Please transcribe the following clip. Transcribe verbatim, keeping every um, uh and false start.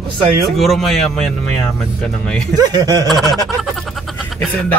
Sa'yo? Siguro mayaman mayaman ka na ngayon. Kasi ang